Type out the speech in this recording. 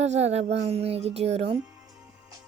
Araba almaya gidiyorum.